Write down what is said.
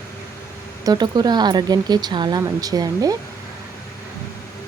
తోటకూర ఆరోగ్యానికి చాలా మంచిదండి.